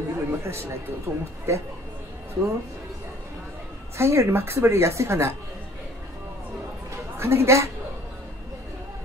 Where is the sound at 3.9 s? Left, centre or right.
Right.